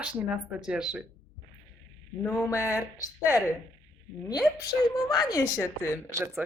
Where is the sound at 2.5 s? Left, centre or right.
Left.